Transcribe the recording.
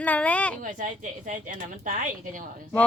นั่นแหละ ยังว่าใช้เจใช้อันนั้นมันตายก็ยังว่า บ่